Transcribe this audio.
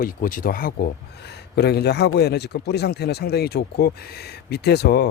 잇고지도 하고, 그리고 이제 하부에는 지금 뿌리 상태는 상당히 좋고 밑에서.